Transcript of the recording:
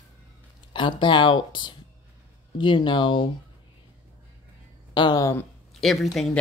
about, you know, everything.